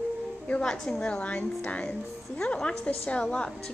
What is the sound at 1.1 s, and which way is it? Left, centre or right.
A woman's voice, left.